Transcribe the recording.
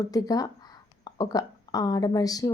పూర్తిగా ఒక ఆడమనిషి.